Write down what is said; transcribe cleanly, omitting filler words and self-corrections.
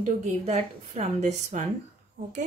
To give that from this one. Okay.